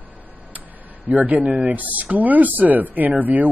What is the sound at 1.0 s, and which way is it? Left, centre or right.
A man's voice, right.